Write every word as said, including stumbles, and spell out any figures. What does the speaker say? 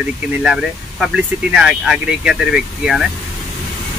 അനുവദിക്കുന്നില്ല. അവർ പബ്ലിസിറ്റിനെ ആഗ്രഹിക്കാത്തൊരു വ്യക്തിയാണ്.